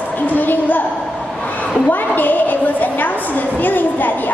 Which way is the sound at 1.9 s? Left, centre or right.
Left.